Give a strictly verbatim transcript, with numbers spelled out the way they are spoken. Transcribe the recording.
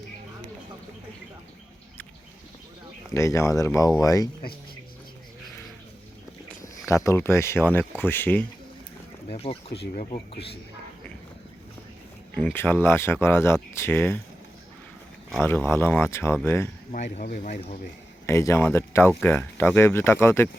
এই যে আমাদের বাবু ভাই কাতল পেয়ে সে অনেক খুশি, ব্যাপক খুশি, ব্যাপক খুশি। ইনশাল্লাহ আশা করা যাচ্ছে আরো ভালো মাছ হবে, মাইর হবে, মাইর হবে। এই যে আমাদের টাউকে, টাউকে এমনি তাকাও তো।